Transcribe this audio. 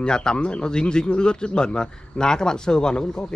Nhà tắm ấy, nó dính dính, nó ướt rất bẩn mà ná các bạn sơ vào nó vẫn có.